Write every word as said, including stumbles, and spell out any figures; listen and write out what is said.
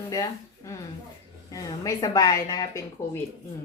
เด้ออืมเออไม่สบายนะคะ เป็นโควิด อืม